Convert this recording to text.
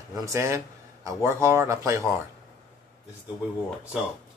You know what I'm saying? I work hard, I play hard. This is the reward. So,